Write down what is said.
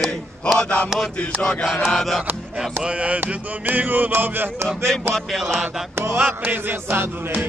Roda monte e joga nada. É manhã de domingo no Albertão tem boa pelada com a presença do Ney.